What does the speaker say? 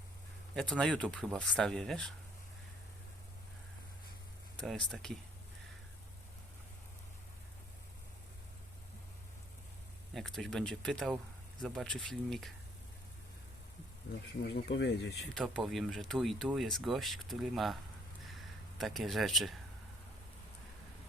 Ja to na YouTube chyba wstawię, wiesz? To jest taki. Jak ktoś będzie pytał, zobaczy filmik. Zawsze można powiedzieć. To powiem, że tu i tu jest gość, który ma takie rzeczy.